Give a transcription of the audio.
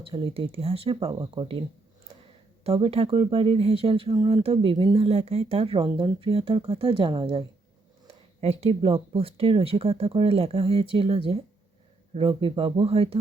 প্রচলিত ইতিহাসে পাওয়া কঠিন। তবে ঠাকুরবাড়ির হেঁসেল সংক্রান্ত বিভিন্ন লেখায় তার রন্ধনপ্রিয়তার কথা জানা যায়। একটি ব্লগ পোস্টে রসিকতা করে লেখা হয়েছিল যে, রবিবাবু হয়তো